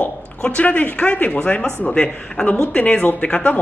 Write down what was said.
こちらで控えてございますので、持ってねえぞって方も。